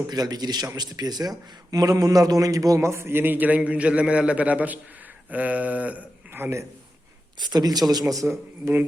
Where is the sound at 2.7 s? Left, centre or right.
Right.